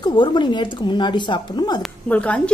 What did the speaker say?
1 மணி நேரத்துக்கு முன்னாடி சாப்பிடணும். அது உங்களுக்கு 5